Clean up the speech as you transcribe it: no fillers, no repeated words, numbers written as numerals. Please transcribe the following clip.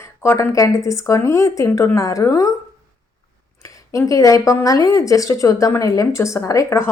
Cotton candy తీసుకొని తింటున్నారు. ఇంక ఇది అయిపోగానే జస్ట్ చూద్దామని వెళ్ళాం. చూస్తున్నారు ఇక్కడ.